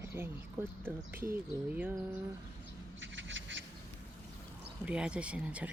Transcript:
패랭이 꽃도 피고요. 우리 아저씨는 저렇게.